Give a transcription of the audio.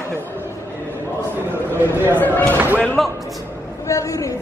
We're locked.